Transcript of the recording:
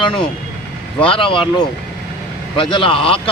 ద్వారా వాళ్ళు ప్రజల.